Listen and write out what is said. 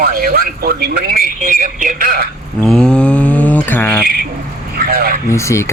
อยวันพุธนี่มันมี 4 กับ 7 เด้อ โอ้ ครับ มี 4 ก